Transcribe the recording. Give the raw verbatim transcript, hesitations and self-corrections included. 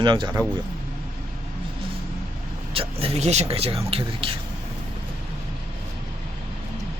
연장 잘하고요. 자, 내비게이션까지 제가 한번 켜드릴게요.